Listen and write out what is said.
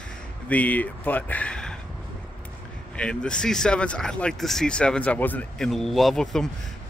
And the C7s, I liked the C7s. I wasn't in love with them.